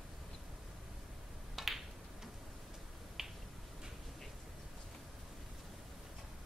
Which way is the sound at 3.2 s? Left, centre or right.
Centre.